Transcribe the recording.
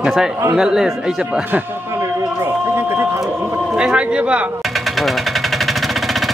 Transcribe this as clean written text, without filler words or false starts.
ꯉꯁꯥꯏ ꯉꯜꯂꯦ ꯑꯩ ꯆꯠꯄ꯫ ꯑꯩ ꯍꯥꯏꯒꯦꯕ꯫ ꯍꯣꯏ ꯍꯣꯏ꯫